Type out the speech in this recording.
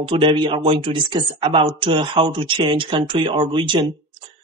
Today we are going to discuss about how to change country or region.